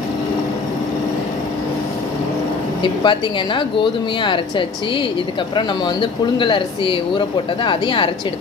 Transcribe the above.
இப்போ பார்த்தீங்கன்னா கோதுமையும் அரைச்சாச்சு. இதுக்கப்புறம் நம்ம வந்து புழுங்கல் அரிசி ஊற போட்டதை அதையும் அரைச்சி.